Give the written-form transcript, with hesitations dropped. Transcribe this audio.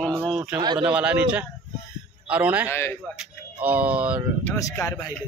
उड़ने वाला है नीचे, अरुण है। और नमस्कार भाई।